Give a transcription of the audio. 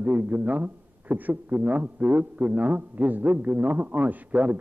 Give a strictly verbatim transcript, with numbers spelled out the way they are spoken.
Günah, küçük günah, büyük günah, gizli günah, aşikar.